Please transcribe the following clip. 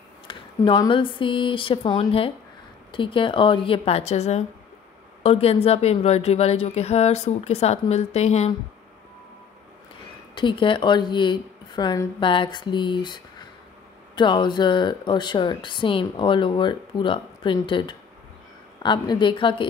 Normal सी chiffon है, ठीक है। और ये पैचेस हैं और गेंजा पे एम्ब्रॉयडरी वाले जो कि हर सूट के साथ मिलते हैं, ठीक है। और ये front back sleeves trouser और shirt same all over पूरा प्रिंटेड। आपने देखा कि।